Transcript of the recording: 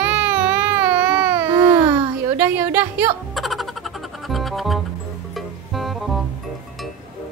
Ah, yaudah, yuk.